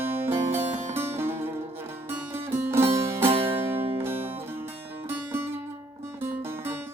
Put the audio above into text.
(no speech)